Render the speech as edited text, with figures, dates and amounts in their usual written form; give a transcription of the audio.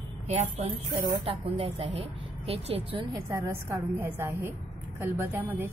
हे आपण सर्व टाकून द्यायचं आहे. हे चेचून ह्याचा रस काढून घ्यायचा आहे. खलबत्त्यामध्ये.